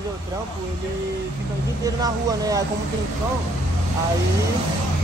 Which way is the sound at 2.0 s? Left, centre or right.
Centre.